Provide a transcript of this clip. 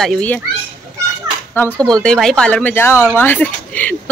आई हुई है। तो हम उसको बोलते हैं भाई पार्लर में जा और वहाँ से।